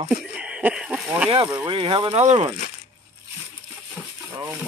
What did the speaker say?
Well, yeah, but we have another one. Oh.